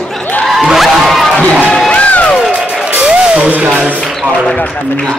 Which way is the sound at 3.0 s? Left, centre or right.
Right.